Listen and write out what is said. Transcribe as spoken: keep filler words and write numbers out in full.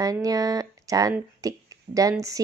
Cantik dan.